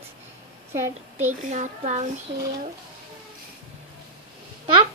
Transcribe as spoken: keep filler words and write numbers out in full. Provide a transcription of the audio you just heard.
Said Big Nut Brown Hare. That.